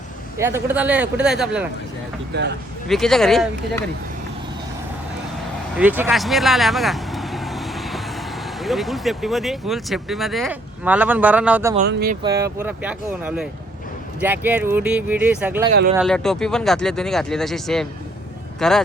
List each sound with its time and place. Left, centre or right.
0.3 s speech: centre
2.3 s speech: right
2.8 s speech: centre
5.7 s speech: centre
11.9 s speech: right
12.2 s speech: centre